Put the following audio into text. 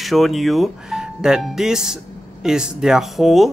Shown you that this is their hole.